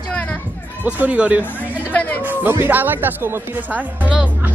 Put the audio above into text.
Joanna. What school do you go to? Independence. Milpitas. I like that school. Milpitas High. Hello.